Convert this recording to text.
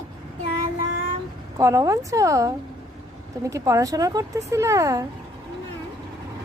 কলম। কলম আনছো? তুমি কি পড়াশোনা করতেছিলা? না।